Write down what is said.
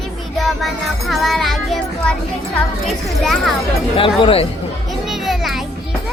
Video বানাও, খাওয়ার আগে পর সব কিছু দেখাও। তারপরে এমনি লাইক দিবে।